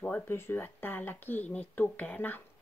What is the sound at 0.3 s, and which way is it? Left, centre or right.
Speech, left.